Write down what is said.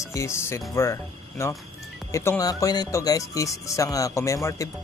Is silver, no? Itong coin na ito guys is isang commemorative.